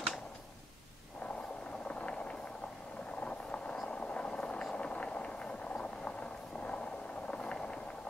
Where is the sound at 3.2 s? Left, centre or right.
Left.